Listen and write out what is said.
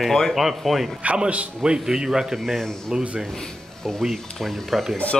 Point. On point. How much weight do you recommend losing a week when you're prepping?